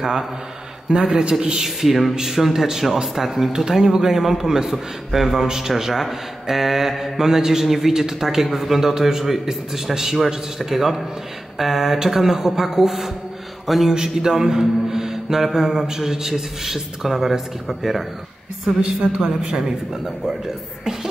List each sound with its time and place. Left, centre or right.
0.9 s a woman's voice: right
1.6 s a man's voice: centre
13.9 s a man's voice: centre
18.8 s a woman's voice: right